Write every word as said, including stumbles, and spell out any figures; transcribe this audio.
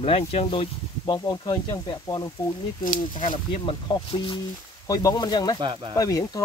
ម្ល៉េះអញ្ចឹងដូចបងប្អូនឃើញអញ្ចឹងពាក់ព័ន្ធនឹងពូជនេះគឺស្ថានភាពមិនខុសពីហ៊ុយបងមិនអញ្ចឹងណា បាទបាទ បើវារៀង។